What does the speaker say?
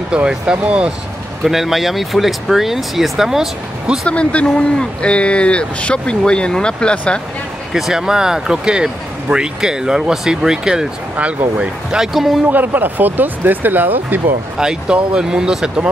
Estamos con el Miami Full Experience y estamos justamente en un shopping, güey, en una plaza que se llama, creo que Brickell o algo así, Brickell, algo, güey. Hay como un lugar para fotos de este lado, tipo, ahí todo el mundo se toma.